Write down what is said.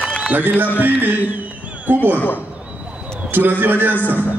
Lakini la pili kubwa, tuna Ziwa Nyasa.